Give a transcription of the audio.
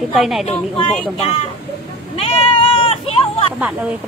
Cái cây này để mình ủng hộ đồng bào. Các bạn ơi.